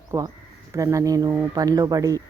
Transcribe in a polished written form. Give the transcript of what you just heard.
తక్కువ. ఎప్పుడన్నా నేను పనిలో పడి.